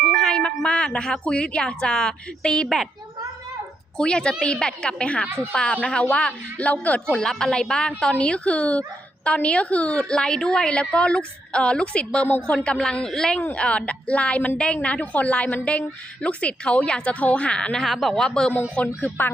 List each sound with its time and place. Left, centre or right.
0.3 s a sound: centre
1.3 s a woman's voice: centre
3.9 s a woman's voice: centre; by 7.0 s left
7.1 s a woman's voice: centre
17.8 s speech: centre
18.2 s a woman's voice: centre
18.8 s a woman's voice: left